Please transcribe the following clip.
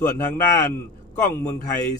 ส่วนทางด้านก้องเมืองไทย